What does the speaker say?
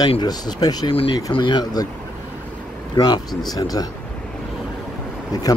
Dangerous, especially when you're coming out of the Grafton Centre. You come